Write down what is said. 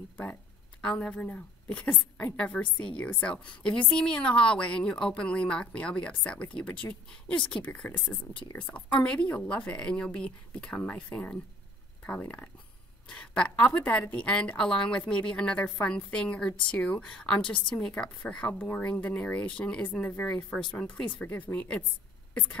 But I'll never know because I never see you. So if you see me in the hallway and you openly mock me, I'll be upset with you. But you just keep your criticism to yourself. Or maybe you'll love it and you'll become my fan. Probably not. But I'll put that at the end along with maybe another fun thing or two, just to make up for how boring the narration is in the very first one. Please forgive me. It's kind